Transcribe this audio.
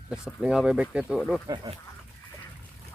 Resep ningal bebek teh tuh, aduh.